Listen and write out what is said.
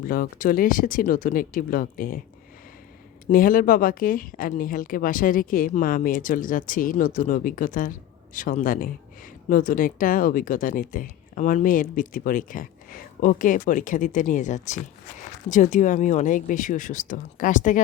Blog. চলে এসেছি নতুন একটি ব্লগ নিয়ে। নেহালের বাবাকে আর নেহালকে বাসায় রেখে মা মেয়ে চলে যাচ্ছি নতুন অভিজ্ঞতার সন্ধানে, নতুন একটা অভিজ্ঞতা নিতে। আমার মেয়ের বৃত্তি পরীক্ষা, ওকে পরীক্ষা দিতে নিয়ে যাচ্ছি। যদিও আমি অনেক বেশি অসুস্থ, কাছ থেকে।